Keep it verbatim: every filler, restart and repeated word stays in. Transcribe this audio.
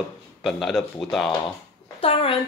本来的不大哦。当然。